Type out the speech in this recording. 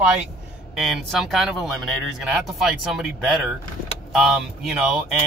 Fight in some kind of eliminator. He's going to have to fight somebody better, you know,